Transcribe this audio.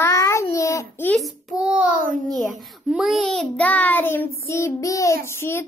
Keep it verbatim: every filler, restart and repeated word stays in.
Исполни, мы дарим тебе.